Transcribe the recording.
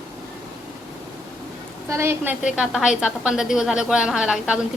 चला, एक नाही तरी का आता हायच. आता 15 दिवस झाले गोळ्या महागा लागतात अजून.